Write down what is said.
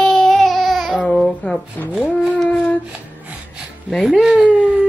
Oh, what? Night night.